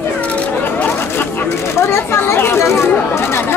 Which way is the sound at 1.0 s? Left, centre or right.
Left.